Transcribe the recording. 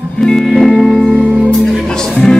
You can just.